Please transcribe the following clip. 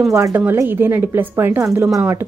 వాడడం వల్ల ఇదేనండి ప్లస్ పాయింట్. అందులో మనం అటు